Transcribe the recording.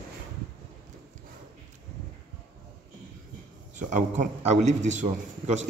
So I will leave this one because